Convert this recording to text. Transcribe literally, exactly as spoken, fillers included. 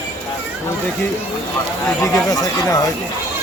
তো দেখি এদিকে বেচা কিনা হয়।